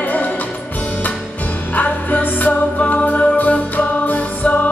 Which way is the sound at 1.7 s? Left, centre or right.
Left.